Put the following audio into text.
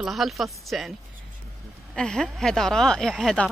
ها ال face الثاني. هذا رائع، هذا.